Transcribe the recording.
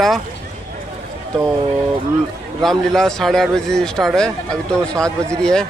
तो रामलीला 8:30 बजे से स्टार्ट है, अभी तो 7 बज रही है।